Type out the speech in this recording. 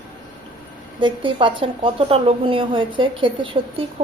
দেখতেই পাচ্ছেন কতটা লোভনীয় হয়েছে, খেতে সত্যিই খুব।